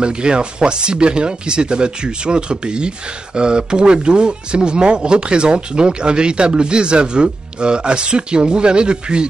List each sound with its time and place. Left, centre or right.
0.0 s speech: right